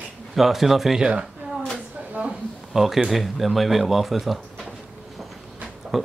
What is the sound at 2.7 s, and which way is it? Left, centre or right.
Speech, centre.